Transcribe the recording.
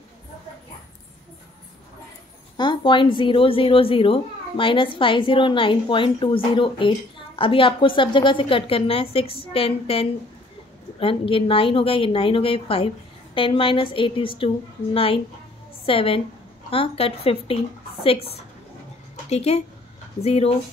हाँ, 0.000 minus 509.208। अभी आपको सब जगह से कट करना है। 6 10 10, ये 9 हो गया, ये 9 हो गया, ये 5, 10 minus 8 is 2, 9 7, हाँ, कट 15 6, ठीक है, 0।